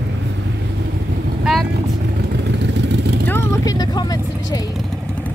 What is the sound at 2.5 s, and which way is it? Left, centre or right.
Vehicle, right.